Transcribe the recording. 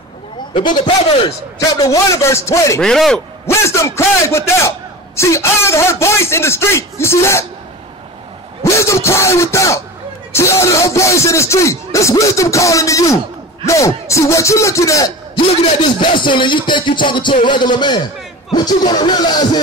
The book of Proverbs, chapter 1 and verse 20. Bring it out. Wisdom cries without. She uttered her voice in the street. You see that? Wisdom crying without. She uttered her voice in the street. That's wisdom calling to you. No. See what you're looking at, you're looking at this vessel and you think you're talking to a regular man. What you're going to realize is